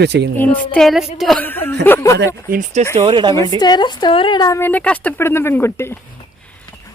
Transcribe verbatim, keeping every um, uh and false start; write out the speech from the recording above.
ചെയ്യുന്നത്. ഇൻസ്റ്റയിലെ സ്റ്റോ അതെ, ഇൻസ്റ്റ സ്റ്റോറി ഇടാൻ വേണ്ടി. ഇൻസ്റ്റയിലെ സ്റ്റോറി ഇടാൻ വേണ്ടി കഷ്ടപ്പെടുന്ന പെൺകുട്ടി.